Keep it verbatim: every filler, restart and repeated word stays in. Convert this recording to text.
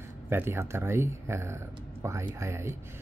පැති හතරයි පහයි හයයි.